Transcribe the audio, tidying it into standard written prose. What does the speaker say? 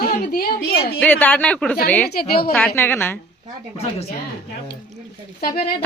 ರೀ, ತಾಟ್ನ್ಯಾಗ ಕುಡಿಸ್ರಿ, ತಾಟ್ನ್ಯಾಗನ.